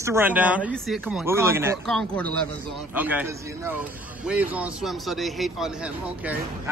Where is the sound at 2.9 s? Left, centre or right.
Centre.